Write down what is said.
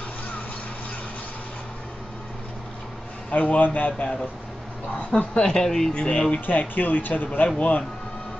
I won that battle. Whatever you say. Even though we can't kill each other, but I won.